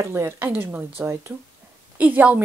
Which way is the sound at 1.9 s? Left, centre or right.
Centre.